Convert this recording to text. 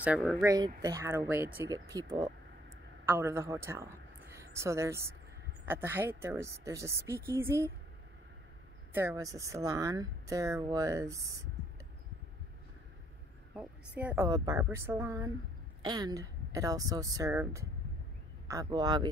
Ever a raid, they had a way to get people out of the hotel. So there's, at the height, there's a speakeasy, there was a salon, there was, what was the other? Oh, a barber salon, and it also served, well, obviously.